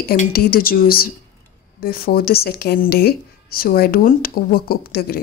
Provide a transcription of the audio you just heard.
Empty the juice before the second day so I don't overcook the grapes.